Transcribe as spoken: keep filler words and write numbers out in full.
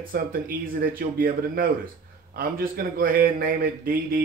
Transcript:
Something easy that you'll be able to notice. I'm just gonna go ahead and name it D D.